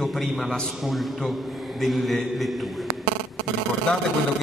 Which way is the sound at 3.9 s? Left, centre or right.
Left.